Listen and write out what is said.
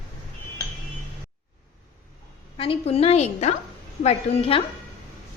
आणि पुन्हा एकदा वाटून घ्या.